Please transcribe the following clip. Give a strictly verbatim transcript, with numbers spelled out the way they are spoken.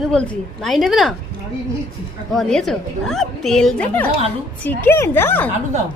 বলছি নাই নেবে না? ও নিয়েছো? আহ, তেল যা, চিকেন যা। আলু দাও।